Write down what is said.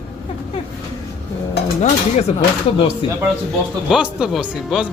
না, ঠিক আছে, বস তো বসই। ব্যাপার হচ্ছে বস তো বস তো বসই, বস।